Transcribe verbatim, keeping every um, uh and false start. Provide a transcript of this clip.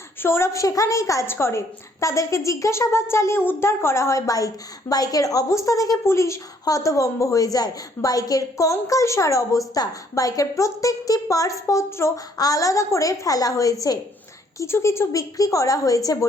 সৌরভ সেখানেই কাজ করে। তাদেরকে জিজ্ঞাসাবাদ চালিয়ে উদ্ধার করা হয় বাইক। বাইকের অবস্থা দেখে পুলিশ হতভম্ব হয়ে যায়। বাইকের কঙ্কালসার অবস্থা। বাইকের প্রত্যেকটি পার্টসপত্র আলাদা করে ফেলা হয়েছে, কিছু কিছু বিক্রি করা হয়েছে বলে।